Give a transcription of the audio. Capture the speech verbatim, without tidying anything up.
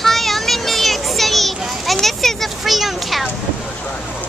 Hi, I'm in New York City, and this is a Freedom Tower.